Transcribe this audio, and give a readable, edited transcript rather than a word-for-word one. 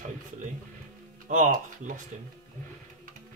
Hopefully. Oh, lost him.